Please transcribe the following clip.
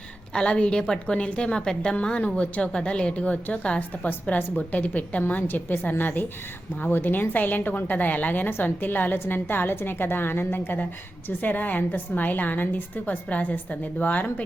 అలా వీడియో పట్టుకొని వెళ్తే మా పెద్దమ్మ, నువ్వు వచ్చావు కదా, లేటుగా వచ్చావు, కాస్త పసుపు రాసి బొట్టది పెట్టమ్మా అని చెప్పేసి అన్నది. మా వదినేం సైలెంట్గా ఉంటుందా, ఎలాగైనా సొంతిల్లు ఆలోచన అంటే ఆలోచనే కదా, ఆనందం కదా. చూసారా ఎంత స్మైల్ ఆనందిస్తూ పసుపు రాసేస్తుంది. ద్వారం.